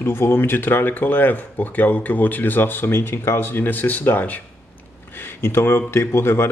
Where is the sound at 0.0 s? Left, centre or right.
Left.